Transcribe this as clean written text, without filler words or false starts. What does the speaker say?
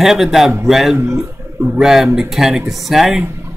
Have that red mechanic sign.